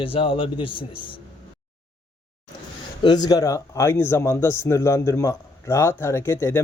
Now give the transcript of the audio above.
Ceza alabilirsiniz. Izgara aynı zamanda sınırlandırma, rahat hareket.